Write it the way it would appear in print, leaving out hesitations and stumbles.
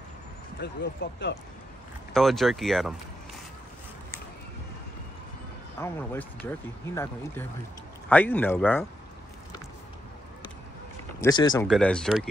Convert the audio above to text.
That's real fucked up. Throw a jerky at him. I don't want to waste the jerky. He's not going to eat that bitch. How you know, bro? This is some good ass jerky.